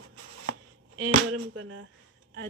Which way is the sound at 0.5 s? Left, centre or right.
Right.